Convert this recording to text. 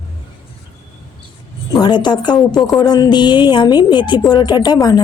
ঘরে থাকা উপকরণ দিয়েই আমি মেথি পরোটাটা বানাই।